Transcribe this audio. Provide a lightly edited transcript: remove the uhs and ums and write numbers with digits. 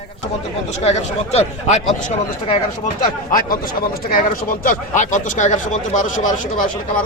1150, 50 1150, আয় 50 50 টাকা 1150, আয় 50 50 টাকা 1150, আয় 50 1150, 1200, 1200 1200 টাকা।